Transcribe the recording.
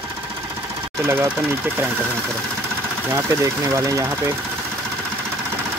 लगा था नीचे क्रैंक सेंसर, यहाँ पे देखने वाले हैं। यहाँ पे।